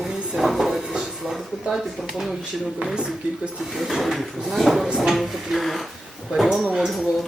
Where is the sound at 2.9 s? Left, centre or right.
Right.